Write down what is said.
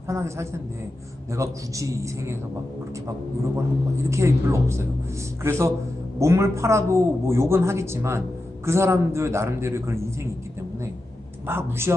편하게 살 텐데 내가 굳이 이 생에서 막 그렇게 막 노력을 하고 막 이렇게 별로 없어요. 그래서 몸을 팔아도 뭐 욕은 하겠지만 그 사람들 나름대로의 그런 인생이 있기 때문에 막 무시하고.